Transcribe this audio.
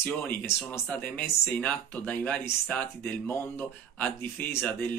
Che sono state messe in atto dai vari stati del mondo a difesa delle